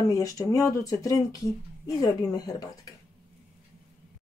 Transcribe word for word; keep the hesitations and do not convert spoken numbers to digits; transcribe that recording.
Jeszcze miodu, cytrynki i zrobimy herbatkę.